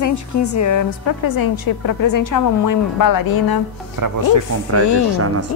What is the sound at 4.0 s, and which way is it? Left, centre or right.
Speech, right.